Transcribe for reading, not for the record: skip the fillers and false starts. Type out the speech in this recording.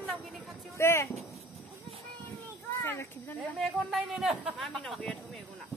दे। Megan नायनोनो। मामिनाव गैयाथ' मेगना।